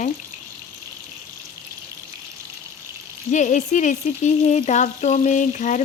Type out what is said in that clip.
ये ऐसी रेसिपी है दावतों में, घर।